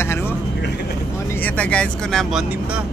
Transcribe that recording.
खानु हो। अनि यता गाइजको नाम भनिदिउँ त।